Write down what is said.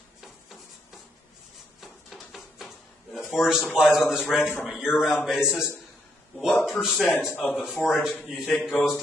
The forage supplies on this ranch from a year-round basis. What percent of the forage you think goes